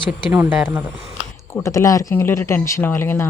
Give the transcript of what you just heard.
ചുറ്റിനും ഉണ്ടായിരുന്നത്. കൂട്ടത്തിൽ ആർക്കെങ്കിലും ഒരു ടെൻഷനോ അല്ലെങ്കിൽ.